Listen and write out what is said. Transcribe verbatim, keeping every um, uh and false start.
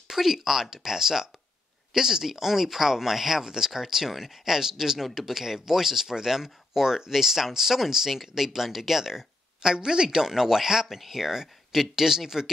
Pretty odd to pass up. This is the only problem I have with this cartoon, as there's no duplicated voices for them, or they sound so in sync they blend together. I really don't know what happened here. Did Disney forget